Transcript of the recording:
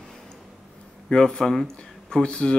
You often put the